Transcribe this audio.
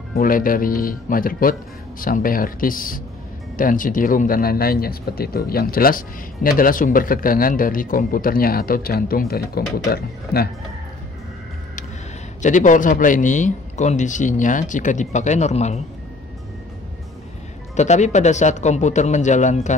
Mulai dari motherboard sampai harddisk dan CD-ROM dan lain-lainnya seperti itu. Yang jelas ini adalah sumber tegangan dari komputernya atau jantung dari komputer. Nah, jadi power supply ini kondisinya jika dipakai normal, tetapi pada saat komputer menjalankan